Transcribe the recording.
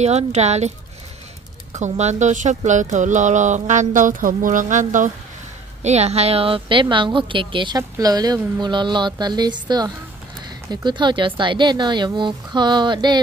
On ra đi không bán đâu sắp lời thở lo lo ngăn đâu thở mù lo ngăn đâu bây giờ hai bé mang có kể kể sắp lời đi mù lo lo ta đi xưa thì cứ thâu cho sải đen nó giờ mua kho đen.